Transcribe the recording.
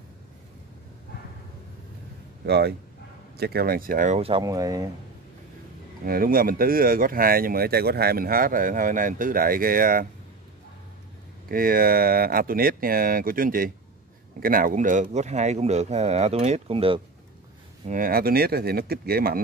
Rồi check keo làn sẹo xong rồi. Đúng ra mình tưới gót 2 nhưng mà cái chai gót 2 mình hết rồi, thôi nay mình tưới đại cái Atonik nha cô chú anh chị. Cái nào cũng được, gót 2 cũng được, hay là Atonik cũng được. Atonik thì nó kích rễ mạnh.